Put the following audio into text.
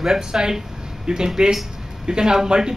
Website. You can paste, you can have multiple.